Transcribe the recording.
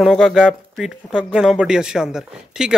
का गैप, पीठ पुठा घना बढ़िया शानदार, ठीक है।